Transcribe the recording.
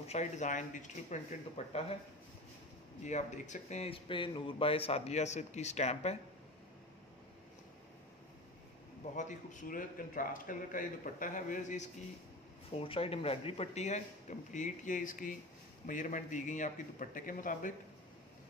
Side design digital printed दुपट्टा है, ये आप देख सकते हैं। इस पे नूर बाय सादिया असद की स्टैंप है। बहुत ही खूबसूरत कंट्रास्ट कलर का ये दुपट्टा है। वेयर्स इसकी four side embroidery पट्टी है कंप्लीट। ये इसकी मेजरमेंट दी गई है आपकी दुपट्टे के मुताबिक।